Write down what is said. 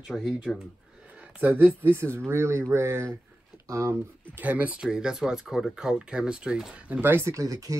Tetrahedron. So this is really rare chemistry. That's why it's called occult chemistry. And basically the key